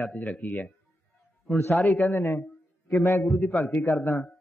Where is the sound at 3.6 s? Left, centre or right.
Left.